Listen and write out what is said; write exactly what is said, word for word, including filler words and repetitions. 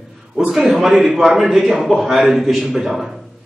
उसके लिए हमारी रिक्वायरमेंट है कि हमको हायर एजुकेशन पे जाना है।